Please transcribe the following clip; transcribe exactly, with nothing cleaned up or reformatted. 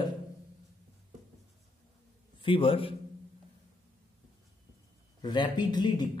Fever rapidly.